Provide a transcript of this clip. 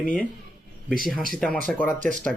নিয়ে বেশি হাসি তামাশা করার চেষ্টা।